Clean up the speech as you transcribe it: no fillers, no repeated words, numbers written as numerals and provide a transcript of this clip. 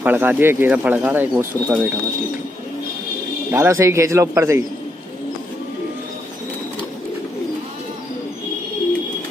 फड़का दिया, एक इधर फड़का रहा, एक वो सुर का बैठा हुआ तीसरा। दादा सही खींच लो ऊपर से ही।